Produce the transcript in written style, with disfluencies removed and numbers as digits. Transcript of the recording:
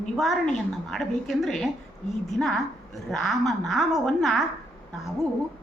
ನಿವಾರಣೆಯನ್ನು ಮಾಡಬೇಕೆಂದರೆ ಈ ದಿನ ರಾಮನಾಮವನ್ನು ನಾವು.